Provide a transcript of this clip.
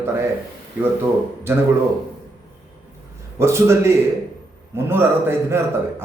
ಹೇಳ್ತಾರೆ ಇವತ್ತು ಜನಗಳು. ವರ್ಷದಲ್ಲಿ 365 ದಿನ ಇರ್ತವೆ.